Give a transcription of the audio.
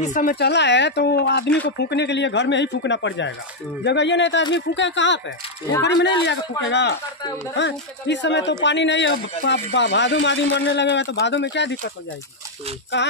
इस समय चला है तो आदमी को फूकने के लिए घर में ही फूकना पड़ जाएगा, जगह ये नहीं तो आदमी फूके कहाँ पे, पोखरी में नहीं लिया के फूकेगा। हाँ? इस समय तो पानी नहीं है, भादो में आदमी मरने लगेगा तो भादो में क्या दिक्कत हो जाएगी, कहाँ।